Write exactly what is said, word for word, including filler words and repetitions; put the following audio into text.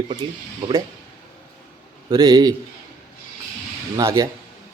पटली बबड्या. अरे नाग्या.